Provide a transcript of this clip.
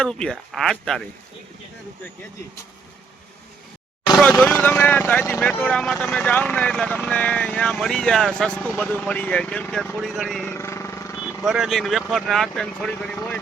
રૂપિયા આજ તારીખ. મિત્રો, જોયું તમે તો અહીંથી મેટોડામાં તમે જાઓ ને એટલે તમને અહીંયા મળી જાય, સસ્તું બધું મળી જાય. કેમ કે થોડી ઘણી બરેલી ને વેફર ને આ તે ને થોડી ઘણી હોય.